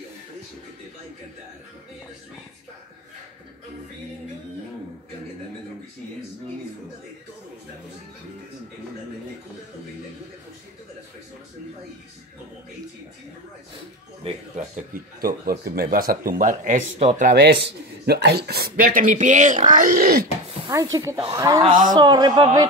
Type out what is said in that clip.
Un precio que te va a encantar. Cámbiate a Metro PCS y disfruta de todos los datos sin límites en una red que cubre al 99% de las personas en el país, como AT&T Verizon. Ve, plastiquito, porque me vas a tumbar esto otra vez. No, ay, vete mi pie. Ay, ay, chiquito. Ay, sorry, papito.